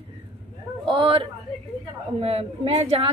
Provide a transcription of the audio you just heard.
और मैं जहाँ।